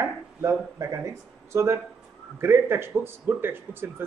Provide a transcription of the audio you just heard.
learn mechanics, so that great textbooks, good textbooks in physics.